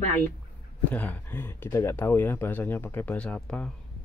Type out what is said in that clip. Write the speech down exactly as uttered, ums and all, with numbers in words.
Nah, kita nggak tahu ya bahasanya pakai bahasa apa.